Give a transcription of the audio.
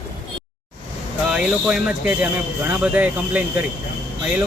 એ લોકો એમ જ કહે છે, અમે ઘણા બધાએ કમ્પ્લેન કરી, પણ એ લોકો.